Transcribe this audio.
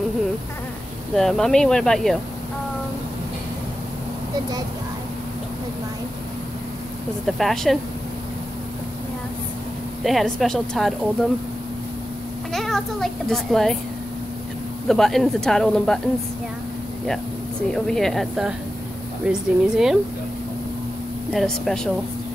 The Mummy, what about you? The dead guy. Like mine. Was it the fashion? Yes. They had a special Todd Oldham. And I also like the display. Buttons. The buttons, the Todd Oldham buttons. Yeah. Yeah. See, over here at the RISD Museum, they had a special.